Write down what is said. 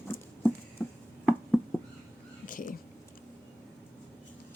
Okay.